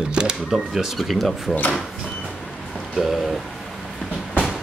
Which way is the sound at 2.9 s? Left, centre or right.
Centre.